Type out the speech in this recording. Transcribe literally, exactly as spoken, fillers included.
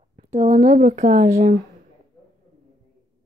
To vam dobro kažem.